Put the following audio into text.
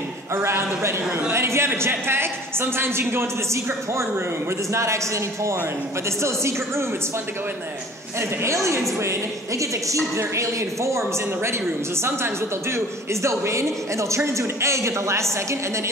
Around the ready room. And if you have a jetpack, sometimes you can go into the secret porn room where there's not actually any porn, but there's still a secret room. It's fun to go in there. And if the aliens win, they get to keep their alien forms in the ready room. So sometimes what they'll do is they'll win and they'll turn into an egg at the last second and then